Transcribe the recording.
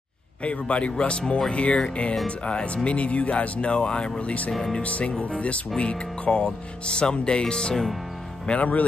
Hey everybody, Russ Moore here, and as many of you guys know, I am releasing a new single this week called Someday Soon. Man, I'm really